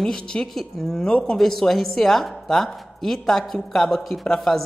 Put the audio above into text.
Mystic no conversor RCA, tá? E tá aqui o cabo aqui para fazer.